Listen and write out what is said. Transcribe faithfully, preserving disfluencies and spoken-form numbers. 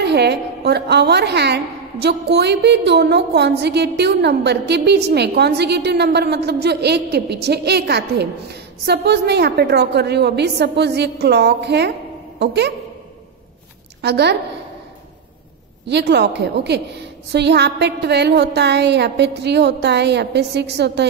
है और our hand जो कोई भी दोनों कॉन्जिक्यूटिव नंबर के बीच में, कॉन्जिक्यूटिव नंबर मतलब जो एक के पीछे एक आते हैं। सपोज मैं यहाँ पे ड्रॉ कर रही हूँ अभी, सपोज ये क्लॉक है, ओके, अगर ये क्लॉक है, ओके, सो यहाँ पे ट्वेल्व होता है, यहाँ पे थ्री होता है, यहाँ पे सिक्स होता है।